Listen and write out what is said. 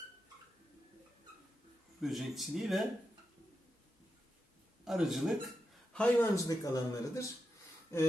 Böcekçiliği ve arıcılık hayvancılık alanlarıdır.